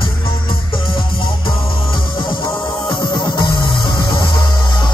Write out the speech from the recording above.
(no speech)